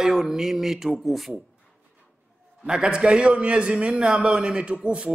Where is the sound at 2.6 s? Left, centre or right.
Centre.